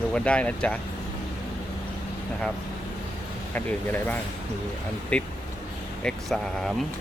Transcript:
ดูกันได้นะจ๊ะ นะครับ คันอื่นมีอะไรบ้าง มีAltis X3